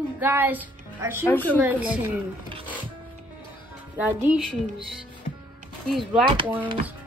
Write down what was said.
Guys our shoe collection. Got these shoes, these black ones.